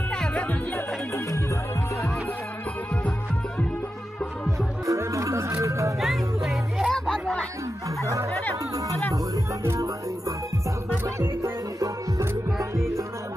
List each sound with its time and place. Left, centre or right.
0.1 s music: centre
0.7 s music: left
4.5 s music: right
5.9 s music: centre
6.9 s music: centre
8.7 s music: right